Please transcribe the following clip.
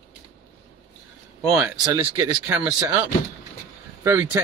Right, so let's get this camera set up. Very